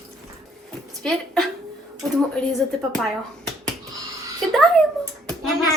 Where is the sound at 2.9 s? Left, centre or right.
Centre.